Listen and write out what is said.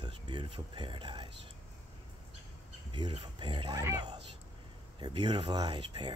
Those beautiful parrot eyes. Beautiful parrot eyeballs. They're beautiful eyes, parrot.